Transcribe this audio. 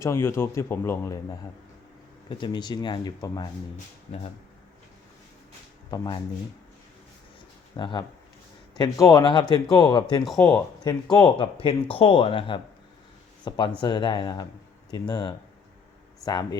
ช่อง YouTube ที่ผมลงเลยนะครับ ก็จะมีชิ้นงานอยู่ประมาณนี้นะครับ ประมาณนี้นะครับเทนโก้นะครับเทนโก้กับเทนโคเทนโก้กับเพนโคนะครับ สปอนเซอร์ได้นะครับทินเนอร์ 3A